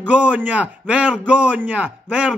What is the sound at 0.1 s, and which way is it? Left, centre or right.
A man's voice, right.